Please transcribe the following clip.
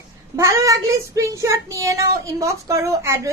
ভালো লাগলে স্ক্রিনশট নিয়ে নাও, ইনবক্স করো, অ্যাড্রেস।